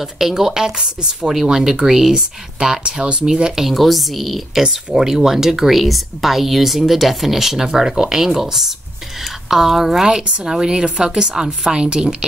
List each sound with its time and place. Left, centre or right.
0.0 s speech: centre
3.6 s speech: centre
4.6 s speech: centre
5.8 s speech: centre
10.2 s a woman's voice: right